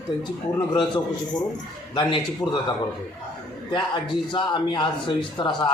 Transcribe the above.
त्यांची पूर्ण गृह चौकशी करून धान्याची पूर्तता करतो. त्या आजीचा आम्ही आज सविस्तर असा.